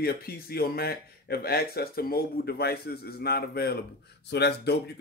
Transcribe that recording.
Via PC or Mac if access to mobile devices is not available. So that's dope. You